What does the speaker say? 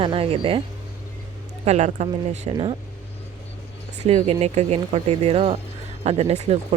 ಚೆನ್ನಾಗಿದೆ colour combination. ಸ್ಲೀವ್ಗೆ ನೆಕ್ಕಿಗೆ ಏನು ಕೊಟ್ಟಿದ್ದೀರೋ ಅದನ್ನೇ ಸ್ಲೀವ್.